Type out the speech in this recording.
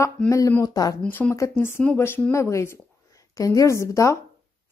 من المطارد، نتوما كتنسموا باش ما بغيتو. كندير الزبدة.